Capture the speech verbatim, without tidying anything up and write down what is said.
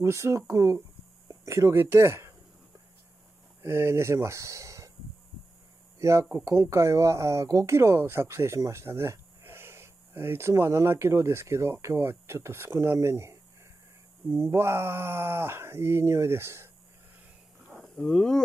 薄く広げて、えー、寝せます。約今回はごキロ作成しましたね。いつもはななキロですけど、今日はちょっと少なめに。わー、いい匂いです。う。